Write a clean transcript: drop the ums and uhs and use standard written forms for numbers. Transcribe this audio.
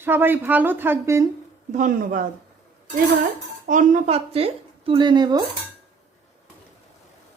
সবাই ভালো থাকবেন, ধন্যবাদ। এবার অন্য পাত্রে তুলে নেব।